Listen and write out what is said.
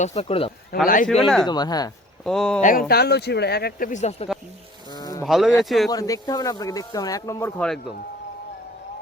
10 টাকা করে দাও। লাইফ টানলে ছিঁড়বে না? গ্যারান্টি তোমার, হ্যাঁ। ও। একদম টানলেও ছিড়বে না, এক একটা পিস 10 টাকা। ভালোই আছে। দেখতে হবে না আপনাকে, দেখতে হবে না, এক নম্বর ঘর একদম।